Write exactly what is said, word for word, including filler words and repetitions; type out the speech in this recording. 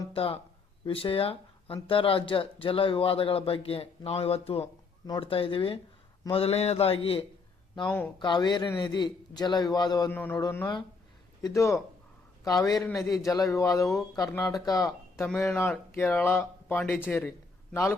ಅಂತ ವಿಷಯ ಅಂತಾರಾಜ್ಯ ಜಲ ವಿವಾದಗಳ ಬಗ್ಗೆ ನಾವು ಇವತ್ತು ನೋಡ್ತಾ ಇದ್ದೀವಿ. ಮೊದಲನೇದಾಗಿ ನಾವು ಕಾವೇರಿ ನದಿ ಜಲ ವಿವಾದವನ್ನು ನೋಡೋಣ. ಇದು ಕಾವೇರಿ ನದಿ ಜಲ ವಿವಾದವು ಕರ್ನಾಟಕ, ತಮಿಳುನಾಡು, ಕೇರಳ, ಪಾಂಡಿಚೇರಿ ನಾಲ್ಕು.